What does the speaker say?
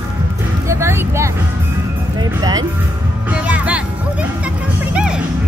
They're very bent. Very bent? They're bent. Oh, this is actually pretty good.